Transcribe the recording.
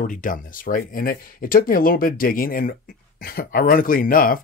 Already done this, right? And it took me a little bit of digging, and ironically enough,